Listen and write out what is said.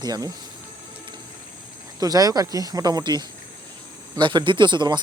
আমি। তো যাই হোক আর কি, মোটামুটি লাইফের দ্বিতীয় চিতল মাছ।